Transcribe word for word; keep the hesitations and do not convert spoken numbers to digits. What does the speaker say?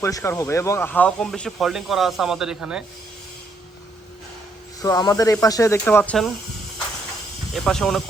পরিষ্কার হবে এবং হাওয়া কম বেশি ফল্ডিং করা আছে আমাদের এখানে। সো আমাদের এই পাশে দেখতে পাচ্ছেন, এ পাশে অনেক।